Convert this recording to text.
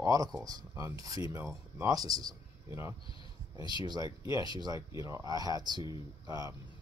Articles on female narcissism, you know? And she was like, yeah, she was like, you know, I had to